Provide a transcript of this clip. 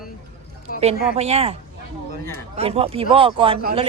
เป็นพ่อพญา เป็นพ่อพี่บ่อก่อนแล้ว